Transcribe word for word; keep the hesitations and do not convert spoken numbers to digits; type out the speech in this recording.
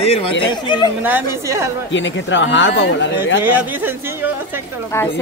Tiene, si nada de mis hijas lo... Tiene que trabajar para volar el Si ellas dicen sí, yo acepto lo que.